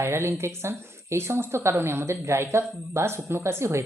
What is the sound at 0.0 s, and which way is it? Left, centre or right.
A woman's voice, right.